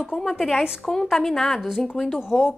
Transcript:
Com materiais contaminados, incluindo roupa.